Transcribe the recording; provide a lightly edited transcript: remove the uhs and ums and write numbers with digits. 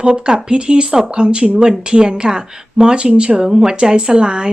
พบกับพิธีศพของฉินเหวินเทียนค่ะหมอชิงเฉิงหัวใจสลาย